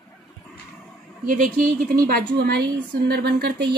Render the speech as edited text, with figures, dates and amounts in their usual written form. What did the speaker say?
ये देखिए कितनी बाजू हमारी सुंदर बनकर तैयार।